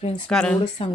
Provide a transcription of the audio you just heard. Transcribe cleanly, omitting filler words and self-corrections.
कारण.